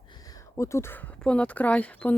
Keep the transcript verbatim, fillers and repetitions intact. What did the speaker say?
Отут понад край, понад.